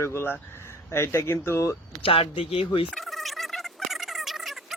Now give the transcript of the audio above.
এগুলা এটা কিন্তু চারদিকেই হইছে।